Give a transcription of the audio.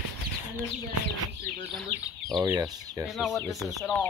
And this is another mystery bird, remember? Oh, yes, yes. I don't know what this is at all.